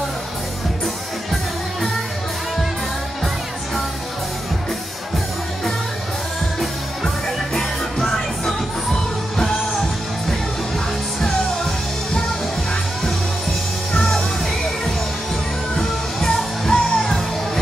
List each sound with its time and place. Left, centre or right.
7.5 s music: centre
13.9 s music: centre
15.7 s music: centre